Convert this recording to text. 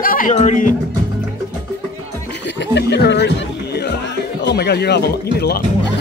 You're already. Oh my God, you need a lot more.